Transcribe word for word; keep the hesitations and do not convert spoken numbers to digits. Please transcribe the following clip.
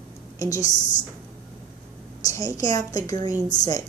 And just take out the green section.